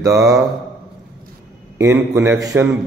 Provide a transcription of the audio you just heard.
The in connection.